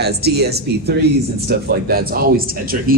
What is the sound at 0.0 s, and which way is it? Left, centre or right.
Speech, right.